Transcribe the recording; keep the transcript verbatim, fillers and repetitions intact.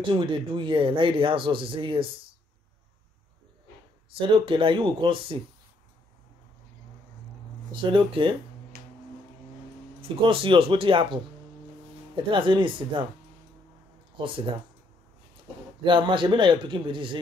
Wetin we dey do here? Na you dey ask us. He say yes. Said okay, na you we come see. Said okay. If you come see us, wetin happen? I tell am say me sit down. Come sit down. Grandma, shebi na your pikin be this? Say.